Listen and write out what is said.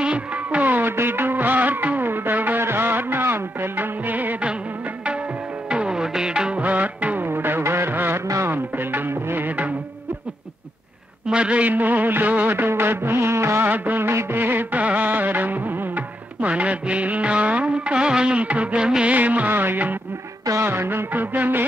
ஓடிடுவார் கூடவரார் நாம் செல்லும் நேரம், ஓடிடுவார் கூடவரார் நாம் செல்லும் நேரம். மறை நூலோதுவதும் ஆகும் இதே சாரம், மனதில் நாம் காணும் சுகமே மாயம், காணும் சுகமே.